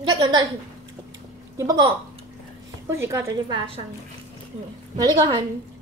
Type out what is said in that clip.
一樣都係甜，只不過好似加咗啲花生。嗯，嗱，呢個係。